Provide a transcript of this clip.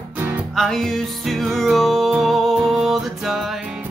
I used to roll the dice.